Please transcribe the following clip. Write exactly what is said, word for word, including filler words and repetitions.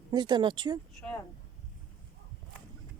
Nereden açıyorum? Şu an.